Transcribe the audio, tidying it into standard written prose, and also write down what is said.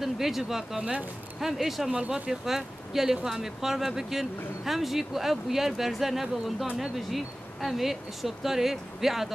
Vê civaka me hem êşa malbatê xwe, gelê xwe em ê parve bikin, hem jî ku ev bûyer berze nebe, winda nebe jî em ê şopdarê vê.